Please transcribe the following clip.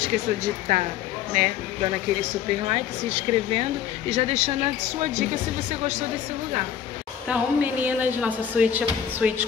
Esqueça de estar, né, dando aquele super like, se inscrevendo e já deixando a sua dica se você gostou desse lugar. Então, meninas, nossa suíte